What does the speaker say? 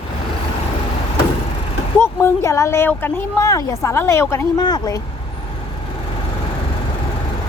พวกมึงอย่าละเลวกันให้มาก อย่าสารเลวกันให้มากเลย